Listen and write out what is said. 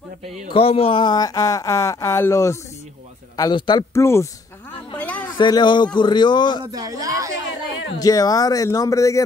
Como a los tal Plus se les ocurrió llevar el nombre de Guerrero.